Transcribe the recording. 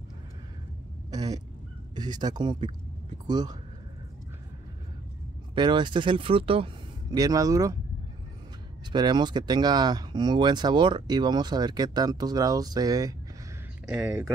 Sí está como picudo. Pero este es el fruto, bien maduro. Esperemos que tenga muy buen sabor y vamos a ver qué tantos grados de